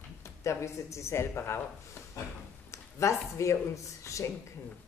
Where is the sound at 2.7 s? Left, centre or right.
Left.